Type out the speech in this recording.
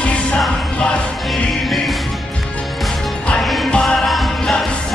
Isang pag-ibig ay parang.